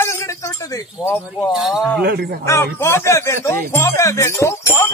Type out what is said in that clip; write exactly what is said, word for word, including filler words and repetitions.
கிடைத்து விட்டது. நான் போக வேண்டும், போக வேண்டும், போக.